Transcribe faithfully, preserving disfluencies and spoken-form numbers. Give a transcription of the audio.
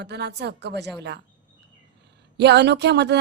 मतदानाचा हक्क बजावला. या अनोख्या मतदान.